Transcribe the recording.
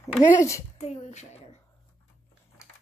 3 weeks later.